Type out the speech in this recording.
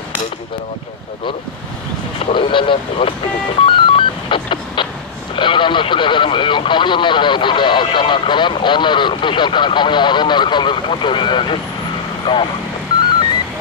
Bölge İdare Mahkemesi'ne doğru. Sonra ilerleyen vakitte geçelim. Evet, anlaşıldı efendim. Kamyonlar var burada akşamdan kalan. Onlar 5-6 tane kamyon var. Onları kaldırdık mı temizlenecek. Tamam.